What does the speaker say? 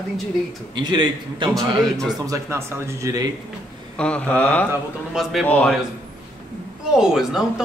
Em direito. Em direito. Então, Em direito. Nós estamos aqui na sala de direito. Tá voltando umas memórias boas, não tão.